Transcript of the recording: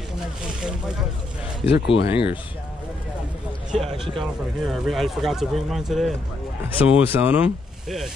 These are cool hangers. Yeah, I actually got them from here. I forgot to bring mine today. Someone was selling them? Yeah.